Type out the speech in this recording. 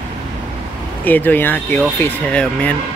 ये जो यहाँ की ऑफिस है मेन।